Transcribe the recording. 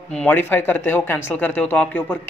Modify करते हो, cancel करते हो, तो आपके ऊपर।